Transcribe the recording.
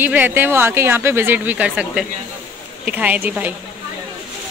रहते हैं वो आके यहाँ पे विजिट भी कर सकते हैं। दिखाएं जी भाई।